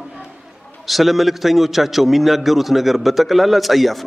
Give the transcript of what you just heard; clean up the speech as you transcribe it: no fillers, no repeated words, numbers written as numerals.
ስለ መልእክተኞቻቸው የሚናገሩት ነገር በጠቅላላ ጸያፍ ነው።